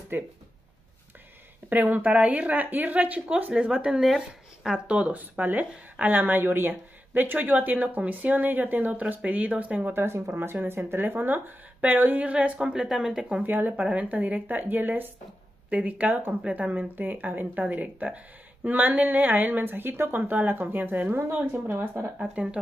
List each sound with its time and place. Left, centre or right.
0.1 s a woman's voice: right
1.7 s a woman's voice: right; by 5.1 s centre
5.4 s a woman's voice: right
9.9 s a woman's voice: right
12.8 s speech: centre
13.4 s a woman's voice: right
21.1 s a woman's voice: right
22.2 s speech: right